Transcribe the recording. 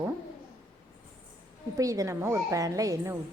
இப்போ இதை நம்ம ஒரு பேனில் எண்ணெய் ஊற்றி.